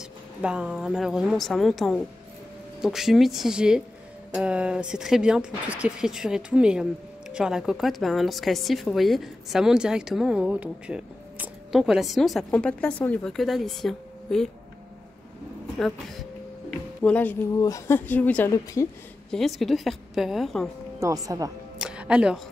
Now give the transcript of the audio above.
Ben, malheureusement, ça monte en haut. Donc je suis mitigée. C'est très bien pour tout ce qui est friture et tout, mais genre la cocotte, ben, lorsqu'elle siffle, vous voyez, ça monte directement en haut. Donc voilà, sinon ça prend pas de place, on n'y voit que dalle ici. Hein. Vous voyez. Hop. Bon là, je vais vous dire le prix. Il risque de faire peur. Non, ça va. Alors,